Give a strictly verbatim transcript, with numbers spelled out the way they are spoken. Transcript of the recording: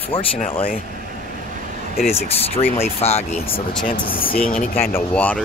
Fortunately, it is extremely foggy, so the chances of seeing any kind of water